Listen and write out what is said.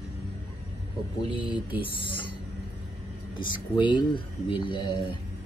Hopefully this quail will